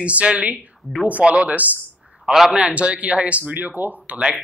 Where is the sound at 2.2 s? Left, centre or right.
Centre.